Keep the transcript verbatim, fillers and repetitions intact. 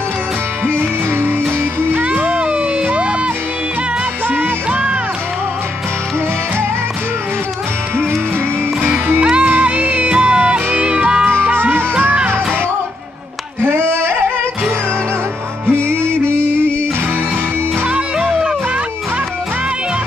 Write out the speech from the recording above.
響き。